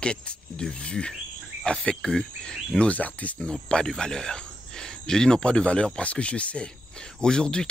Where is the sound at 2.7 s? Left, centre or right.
Left.